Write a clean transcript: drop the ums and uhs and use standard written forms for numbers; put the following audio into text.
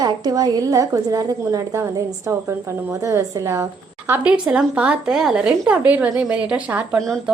ஆக்டிவாக இல்லை. கொஞ்ச நேரத்துக்கு முன்னாடி தான் வந்து இன்ஸ்டா ஓப்பன் பண்ணும்போது சில அப்டேட்ஸ் எல்லாம் பார்த்தேன். அதில் ரெண்டு அப்டேட் வந்து இமீடியட்டாக ஷேர் பண்ணணும்னு.